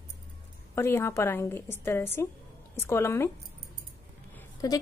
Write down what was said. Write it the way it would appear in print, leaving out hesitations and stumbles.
और यहाँ पर आएंगे इस तरह से इस कॉलम में। तो देखिए।